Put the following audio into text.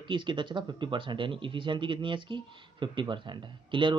इसकी दक्षता 50% यानी इफिशियंसी कितनी है इसकी, 50% है। क्लियर।